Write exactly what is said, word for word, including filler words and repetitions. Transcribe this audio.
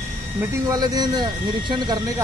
Meeting वाले दिन निरीक्षण करने का।